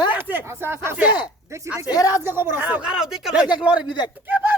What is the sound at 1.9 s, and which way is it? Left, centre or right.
Speech, left.